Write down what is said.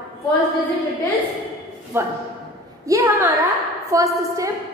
First digit it is 1. ये हमारा first step.